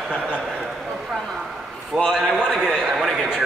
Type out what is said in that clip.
Little promo. Well, and I want to get your